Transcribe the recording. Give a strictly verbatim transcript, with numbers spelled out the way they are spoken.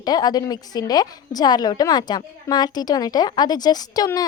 അതൊരു മിക്സിന്റെ ജാറിലോട്ട് മാറ്റാം. മാറ്റിയിട്ട് വന്നിട്ട് അത് ജസ്റ്റ് ഒന്ന്.